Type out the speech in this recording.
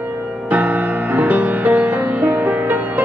(no speech)